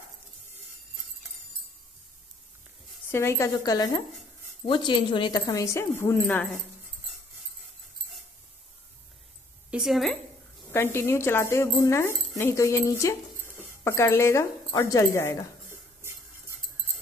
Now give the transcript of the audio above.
सेवई का जो कलर है वो चेंज होने तक हमें इसे भूनना है। इसे हमें कंटिन्यू चलाते हुए भूनना है, नहीं तो ये नीचे पकड़ लेगा और जल जाएगा।